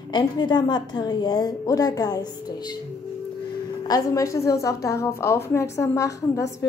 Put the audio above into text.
entweder materiell oder geistig. Also möchte sie uns auch darauf aufmerksam machen, dass wir